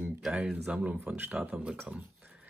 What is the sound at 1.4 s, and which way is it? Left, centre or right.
Speech, right.